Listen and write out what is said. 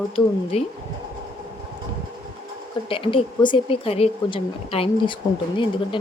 అవుతూ ఉంది. అంటే ఎక్కువసేపు ఈ కర్రీ కొంచెం టైం తీసుకుంటుంది, ఎందుకంటే.